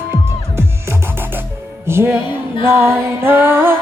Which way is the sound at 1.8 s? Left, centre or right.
Right.